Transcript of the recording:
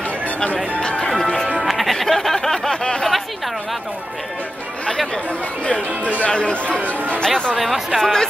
多分できます。忙しいんだろうなと思って。ありがとうございます。いや、全然ありがとうございます。ありがとうございました。そんな。